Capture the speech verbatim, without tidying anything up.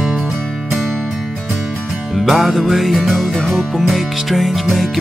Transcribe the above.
And by the way, you know the hope will make you strange, make you.